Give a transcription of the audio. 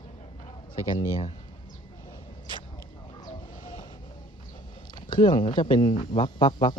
สแกนเนีย เครื่องก็จะเป็นวักวักวัก